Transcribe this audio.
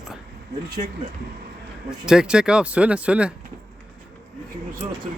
Beni çekme. Çek çek abi, söyle söyle. 2 gün sonra tır.